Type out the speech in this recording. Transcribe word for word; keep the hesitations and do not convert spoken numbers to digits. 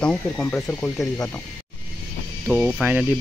हूँ, फिर कंप्रेसर खोल के दिखाता हूँ। तो फाइनली।